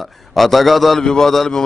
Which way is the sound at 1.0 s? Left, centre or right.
Centre.